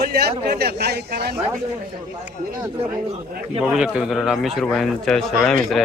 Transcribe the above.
बघू शकतो मित्र, रामेश्वर भाईंच्या शेळ्या मित्र.